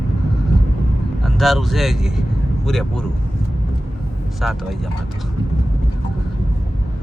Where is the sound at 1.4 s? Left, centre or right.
Centre.